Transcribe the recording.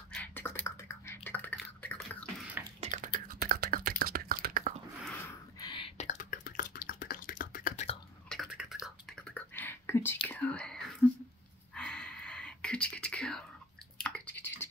Tickle, tickle, tickle, tickle, tickle, tickle, tickle. Tickle, tickle, tickle, tickle, tickle, tickle, tickle. Tickle, tickle, tickle, tickle, tickle, tickle, tickle, tickle, tickle, tickle, tickle, tickle, tickle. Coochie coo. Coochie coochie coo. Coochie coochie.